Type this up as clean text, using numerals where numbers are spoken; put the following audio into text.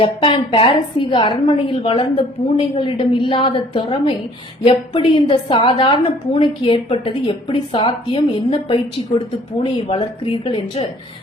Japan பாரசீக அரண்மனையில் வளர்ந்த பூனைகளிடம் இல்லாத திறமை எப்படி இந்த சாதாரண பூனைக்கு ஏற்பட்டது? எப்படி சாத்தியம்? என்ன பயிற்சி கொடுத்து பூனையை வளர்க்கிறீர்கள் என்று.